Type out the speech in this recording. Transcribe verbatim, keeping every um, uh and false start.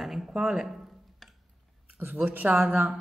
In quale sbocciata.